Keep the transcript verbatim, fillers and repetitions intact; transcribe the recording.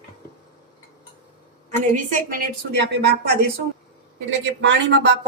અને વીસેક મિનિટ સુધી આપણે બાફવા દેશું, એટલે કે પાણીમાં બાફવા.